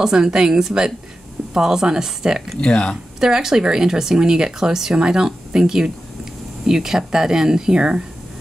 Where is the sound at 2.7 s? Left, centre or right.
Centre.